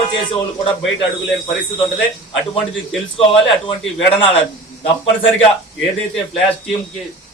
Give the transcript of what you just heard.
చేసే వాళ్ళు కూడా బయట అడుగులేని పరిస్థితి ఉంటుంది. అటువంటిది తెలుసుకోవాలి, అటువంటి వేడనాలి తప్పనిసరిగా. ఏదైతే ఫ్లాష్ టీమ్ కి